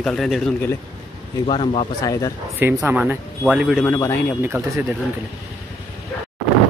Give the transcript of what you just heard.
निकल रहे हैं देहरादून के लिए। एक बार हम वापस आए इधर, सेम सामान है, वो वाली वीडियो मैंने बनाई नहीं, अब निकलते से देहरादून के लिए।